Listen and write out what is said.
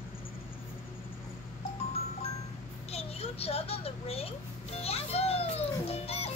Can you tug on the ring? Yahoo!